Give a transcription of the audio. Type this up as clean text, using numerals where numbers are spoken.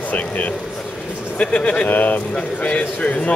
Thing here. Not